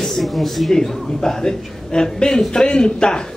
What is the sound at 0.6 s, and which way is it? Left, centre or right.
A woman's voice, centre.